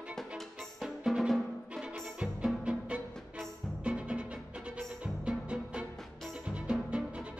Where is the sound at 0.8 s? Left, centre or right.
Centre.